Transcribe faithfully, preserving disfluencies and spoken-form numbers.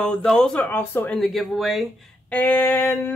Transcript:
So those are also in the giveaway. And